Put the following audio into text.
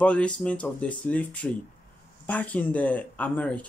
Abolishment of the slave trade back in the America.